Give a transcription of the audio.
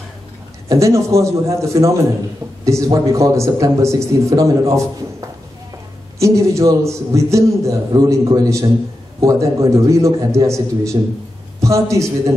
And then, of course, you have the phenomenon. This is what we call the September 16 phenomenon of individuals within the ruling coalition who are then going to relook at their situation, parties within.